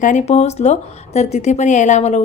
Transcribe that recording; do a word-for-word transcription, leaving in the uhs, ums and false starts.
ठिकाणी पोहोचलो तर तिथे पण यायला आम्हाला.